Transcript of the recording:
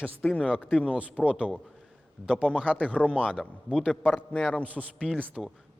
Частиною активного спротиву, допомагати громадам, бути партнером суспільству.